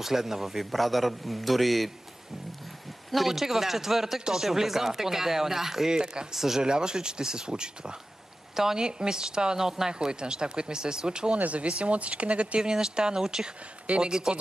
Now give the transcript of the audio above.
Последна във Big Brother, дори... Научих в четвъртък, че ще влизам в понеделник. Да. И съжаляваш ли, че ти се случи това? Тони, мисля, че това е едно от най-хубавите неща, които ми се е случвало, независимо от всички негативни неща. Научих от